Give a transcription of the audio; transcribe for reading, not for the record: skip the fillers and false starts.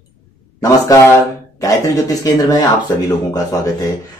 नमस्कार, गायत्री ज्योतिष केंद्र में आप सभी लोगों का स्वागत है।